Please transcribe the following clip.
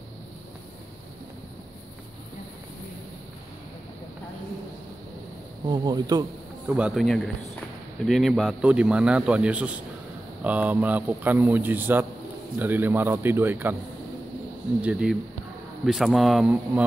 Oh, itu batunya guys. Jadi ini batu di mana Tuhan Yesus melakukan mujizat dari 5 roti 2 ikan. Jadi bisa.